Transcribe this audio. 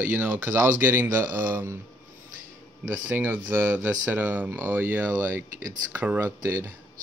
You know, because I was getting the thing of the that said, oh yeah, like it's corrupted.